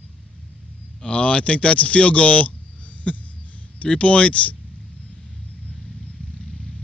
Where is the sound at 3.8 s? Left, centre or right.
Left.